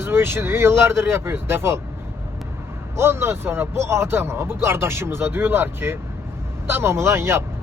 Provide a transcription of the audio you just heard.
Biz bu işi diyor yıllardır yapıyoruz. Defol. Ondan sonra bu adama, bu kardeşimize diyorlar ki tamam ulan yap.